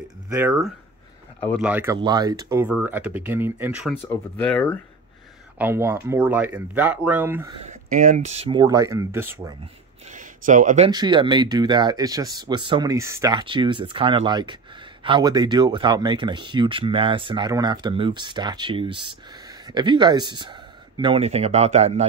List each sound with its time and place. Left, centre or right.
0.3 s speech: centre
5.6 s speech: centre
7.6 s speech: right; by 9.6 s centre
10.0 s speech: right
10.9 s speech: centre